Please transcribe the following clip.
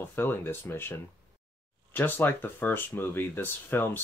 Fulfilling this mission. Just like the first movie, this film